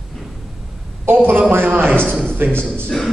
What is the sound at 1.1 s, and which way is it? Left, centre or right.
Speech, right.